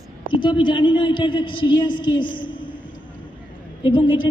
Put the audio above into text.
কিন্তু আমি জানি না এটা একটা সিরিয়াস কেস এবং এটা।